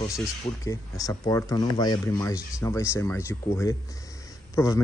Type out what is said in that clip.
Vocês por quê. Essa porta não vai abrir mais, não vai ser mais de correr. Provavelmente.